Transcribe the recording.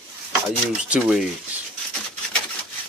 I use 2 eggs.